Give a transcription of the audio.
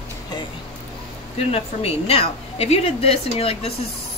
Okay, good enough for me. Now, if you did this and you're like, this is